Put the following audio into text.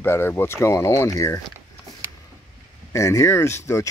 Better what's going on here. And here's the